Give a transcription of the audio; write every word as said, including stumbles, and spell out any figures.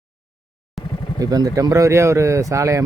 இப்போ இந்த டெம்பரவரியாக ஒரு சாலை.